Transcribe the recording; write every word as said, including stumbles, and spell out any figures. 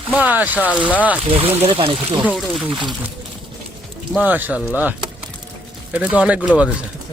মাশাআল্লাহ। পানি। উঠো উঠো উঠো উঠো উঠো। মাশাআল্লাহ, এটা তো অনেকগুলো বাজেছে।